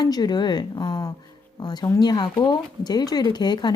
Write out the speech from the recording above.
한 주를 정리하고 이제 일주일을 계획하는.